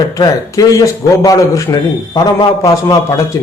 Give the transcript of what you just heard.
பெற்ற KS கோபாலகிருஷ்ணனின் பணமா பாசமா படத்தின்.